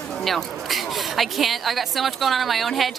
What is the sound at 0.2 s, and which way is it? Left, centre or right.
A woman's voice, centre.